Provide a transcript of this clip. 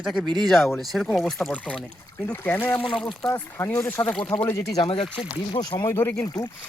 যেটাকে বেরিয়ে যাওয়া বলে, সেরকম অবস্থা বর্তমানে। কিন্তু কেন এমন অবস্থা, স্থানীয়দের সাথে কথা বলে যেটি জানা যাচ্ছে, দীর্ঘ সময় ধরে কিন্তু